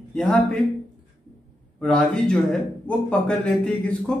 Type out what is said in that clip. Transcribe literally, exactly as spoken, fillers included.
यहाँ पे रावी जो है वो पकड़ लेती है किसको?